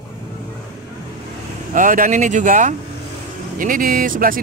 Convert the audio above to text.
Dan ini juga, ini di sebelah sini.